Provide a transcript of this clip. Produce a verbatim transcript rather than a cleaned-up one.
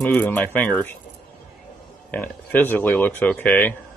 Smooth in my fingers, and it physically looks okay.